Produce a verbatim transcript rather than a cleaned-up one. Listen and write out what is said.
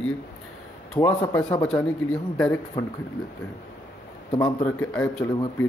थोड़ा सा पैसा बचाने के लिए हम डायरेक्ट फंड खरीद लेते हैं। तमाम तरह के ऐप चले हुए हैं।